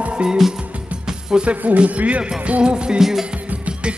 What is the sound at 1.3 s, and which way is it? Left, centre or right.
Music, centre.